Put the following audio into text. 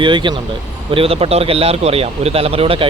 ഉപയോഗിക്കുന്നുണ്ട്. ഒരുവിധപ്പെട്ടവർക്ക് എല്ലാവർക്കും അറിയാം. ഒരു തലമുറയുടെ.